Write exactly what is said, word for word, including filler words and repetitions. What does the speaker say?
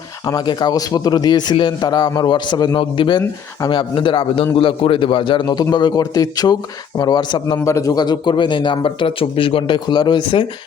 আমাকে কাগজপত্র দিয়েছিলেন, তারা আমার হোয়াটসঅ্যাপে নক দিবেন, আমি আপনাদের আবেদনগুলো করে দেবো। আর যারা নতুনভাবে করতে ইচ্ছুক, আমার হোয়াটসঅ্যাপ নাম্বারে যোগাযোগ করবেন। এই নাম্বারটা চব্বিশ ঘন্টায় খোলা রয়েছে।